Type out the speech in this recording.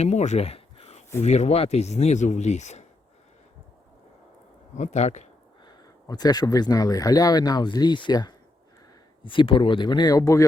Не може увірватися знизу в ліс. Отак. Оце, щоб ви знали, галявина, узлісся, ці породи. Вони обов'язково.